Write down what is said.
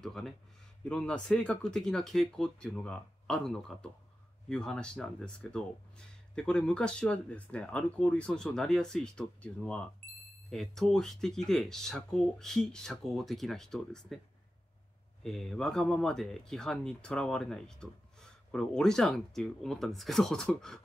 とかね、いろんな性格的な傾向っていうのがあるのかという話なんですけど、でこれ昔はですね、アルコール依存症になりやすい人っていうのは、逃避的で非社交的な人ですね。わがままで規範にとらわれない人。これ俺じゃんって思ったんですけど、